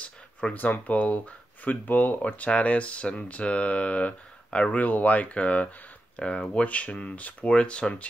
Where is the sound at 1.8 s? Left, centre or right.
Left.